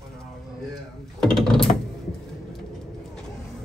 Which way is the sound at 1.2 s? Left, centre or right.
Centre.